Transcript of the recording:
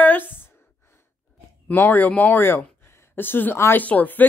Mario, Mario, this is an eyesore.